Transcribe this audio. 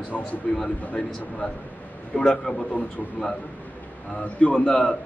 छौँ सबै उहाँले बताइ नै सक्नु भएको छ। एउटा कुरा बताउन छोड्नु भएको छ, त्योभन्दा।